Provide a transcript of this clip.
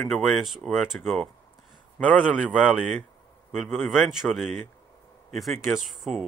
In the ways where to go. Meradalir Valley will be eventually, if it gets full,